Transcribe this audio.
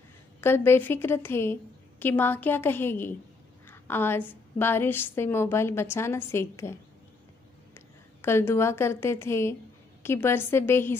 कल बेफिक्र थे कि माँ क्या कहेगी, आज बारिश से मोबाइल बचाना सीख गए। कल दुआ करते थे कि बरसे।